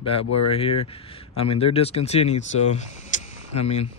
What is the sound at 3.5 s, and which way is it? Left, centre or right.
Speech, left.